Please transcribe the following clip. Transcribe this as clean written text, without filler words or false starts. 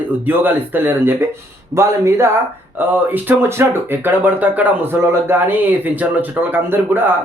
ఉద్యోగాలు ఇస్తలేరని చెప్పి వాళ్ళ మీద ఇష్టం వచ్చినట్టు ఎక్కడ పడితే అక్కడ ముసలోళ్ళకి కానీ పింఛన్లు వచ్చేటోళ్ళకి అందరికి కూడా.